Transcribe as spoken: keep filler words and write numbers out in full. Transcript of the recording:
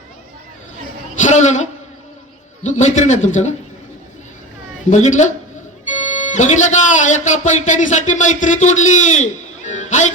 हरवलं ना? मैत्रीण आहे तुमच्या ना? बघितलं, बघितलं का? एका पैठणीसाठी मैत्री तोडली. हाय.